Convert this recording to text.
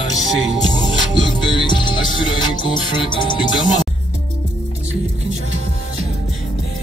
I see. Look, baby, I said I ain't gon' front. You got my.